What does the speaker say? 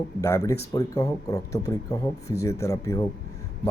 Diabetics পরীক্ষা হোক, রক্ত পরীক্ষা হোক, ফিজিওথেরাপি হোক।